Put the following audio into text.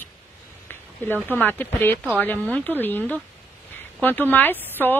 Ele é um tomate preto, olha, muito lindo. Quanto mais sol